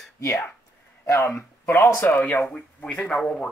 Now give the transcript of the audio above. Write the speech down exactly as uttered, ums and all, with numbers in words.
Yeah. Um, but also, you know, we, we think about World War